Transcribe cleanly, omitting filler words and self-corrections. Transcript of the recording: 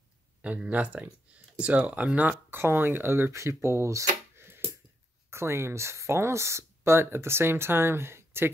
And nothing. So I'm not calling other people's claims false, but at the same time, take